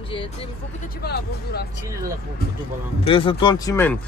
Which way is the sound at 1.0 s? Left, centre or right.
Left.